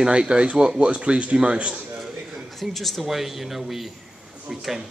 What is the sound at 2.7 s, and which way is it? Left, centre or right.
Speech, centre.